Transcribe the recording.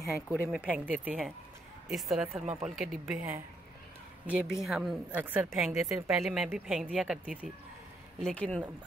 हैं, कूड़े में फेंक देते हैं। इस तरह थर्माकोल के डिब्बे हैं, ये भी हम अक्सर फेंक देते हैं। पहले मैं भी फेंक दिया करती थी, लेकिन।